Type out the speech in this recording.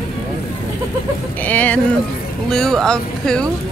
In lieu of poo.